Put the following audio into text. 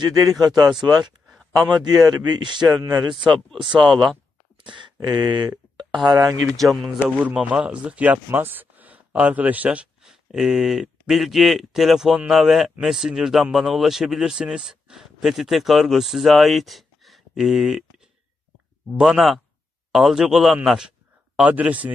Delik hatası var ama diğer bir işlemleri sağlam. Herhangi bir camınıza vurmamazlık yapmaz. Arkadaşlar, bilgi telefonla ve Messenger'dan bana ulaşabilirsiniz. PTT Kargo size ait. Bana alacak olanlar adresini